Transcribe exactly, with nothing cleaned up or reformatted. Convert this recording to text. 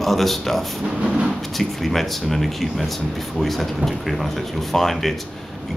Other stuff, particularly medicine and acute medicine, before you settle into a career of anaesthetics. You'll find it.